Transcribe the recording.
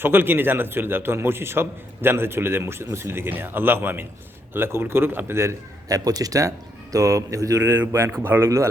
সকলকে নিয়ে জান্নাতে চলে যাও, তখন মসজিদ সব জান্নাতে চলে যায় মুসলিমদেরকে নিয়ে। আল্লাহ আমিন। আল্লাহ কবুল করুক আপনাদের প্রচেষ্টা। তো হুজুরের বয়ান খুব ভালো লাগলো।